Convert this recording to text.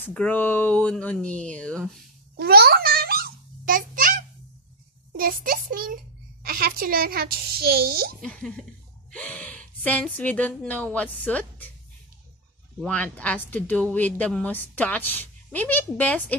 Grown on you. Grown on me? Does this mean I have to learn how to shave? Since we don't know what Soot want us to do with the mustache, maybe it's best if